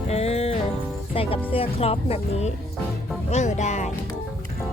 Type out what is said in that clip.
ใส่กับเสื้อ crop แบบนี้ เออได้